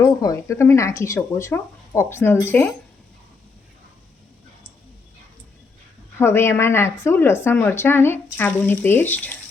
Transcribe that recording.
હોય તો તમે નાખી શકો છો, ઓપ્શનલ છે. હવે એમાં નાખશું લસણ, મરચાં અને આદુની પેસ્ટ.